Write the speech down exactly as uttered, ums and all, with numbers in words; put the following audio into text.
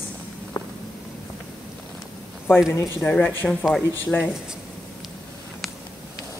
Five in each direction for each leg.